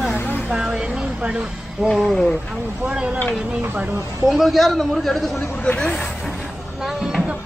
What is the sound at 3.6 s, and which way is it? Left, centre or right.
Speech, right.